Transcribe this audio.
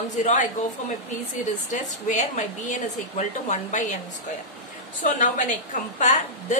0, I go for my Pseries test where my Bn is equal to 1 by n square. So now when I compare